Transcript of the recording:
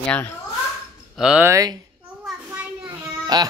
Nha. Ơi.